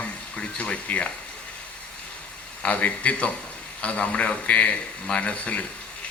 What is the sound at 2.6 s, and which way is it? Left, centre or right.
A man's voice, left.